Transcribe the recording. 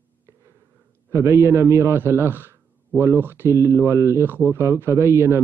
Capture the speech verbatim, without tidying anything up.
فبين ميراث الأخ والأخت والإخوة فبين.